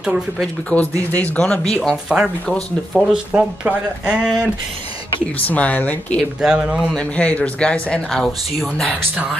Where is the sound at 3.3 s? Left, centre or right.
Centre.